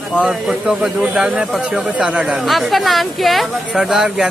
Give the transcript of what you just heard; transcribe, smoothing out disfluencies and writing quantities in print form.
और कुत्तों को दूध डालने, पक्षियों को चारा डालने। आपका नाम क्या है? सरदार ज्ञान।